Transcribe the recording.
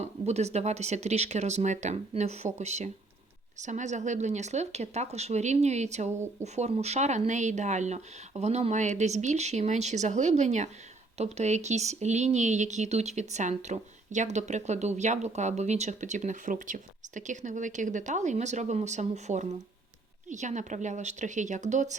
Буде здаватися трішки розмитим, не в фокусі. Саме заглиблення сливки також вирівнюється у форму шара не ідеально. Воно має десь більші і менші заглиблення, тобто якісь лінії, які йдуть від центру, як, до прикладу, в яблука або в інших подібних фруктів. З таких невеликих деталей ми зробимо саму форму. Я направляла штрихи як до